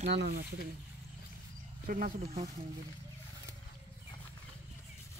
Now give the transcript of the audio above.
না না না, ছুটে না, ছুট না, ছুটুক, সমস্যা নেই।